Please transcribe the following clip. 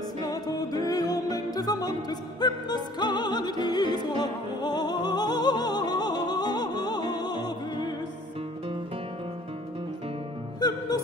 Nato Deo mentes amantes, hymnus caniti suavis. Hymnus.